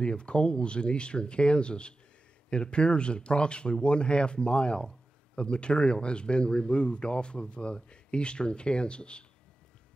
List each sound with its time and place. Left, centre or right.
0.0 s speech: left